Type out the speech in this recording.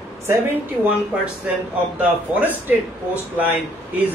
71% of the forested coastline is